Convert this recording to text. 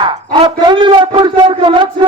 ಆ ಕಣ್ಣಿನ ಪುರುಷಾರ್ಥ ಲಕ್ಷ.